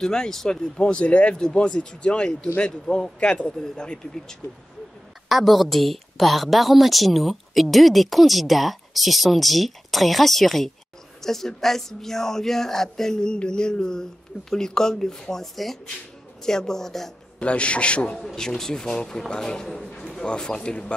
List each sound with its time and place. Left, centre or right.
0.0 s speech: centre
5.3 s a woman's voice: centre
17.4 s a man's voice: left
18.2 s speech: centre